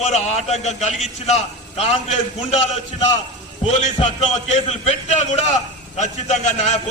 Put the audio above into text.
ఆటంకం కలిగించినా, కాంగ్రెస్ గుండాలు వచ్చినా, పోలీసు అక్రమ కేసులు పెట్టినా కూడా ఖచ్చితంగా న్యాయ.